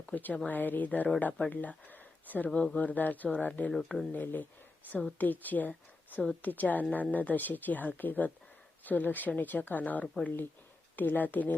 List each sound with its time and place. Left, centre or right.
0.0 s a woman's voice: left
3.7 s speech: centre
4.1 s a woman's voice: left